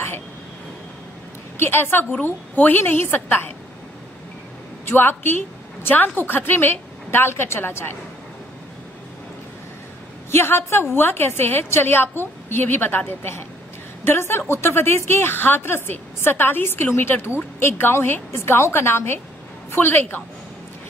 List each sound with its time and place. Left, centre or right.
1.6 s a woman's voice: left
4.8 s a woman's voice: left
10.3 s a woman's voice: left
19.7 s a woman's voice: left